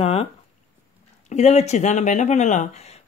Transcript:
இதை வச்சு தான் நம்ம என்ன பண்ணலாம்?